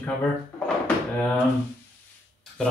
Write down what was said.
Cover. But